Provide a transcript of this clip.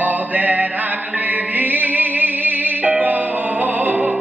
All that I'm living for.